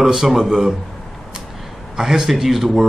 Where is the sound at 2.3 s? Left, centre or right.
Centre.